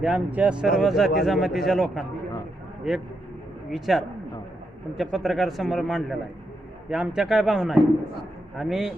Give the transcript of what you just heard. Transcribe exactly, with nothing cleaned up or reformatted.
हे आमच्या सर्व जाती जमातीच्या लोकांना एक विचार तुमच्या पत्रकार समोर मांडलेला आहे. हे आमच्या काय भावना आहे, आम्ही.